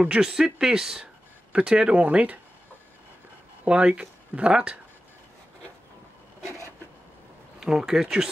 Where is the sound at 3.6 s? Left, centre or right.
Centre.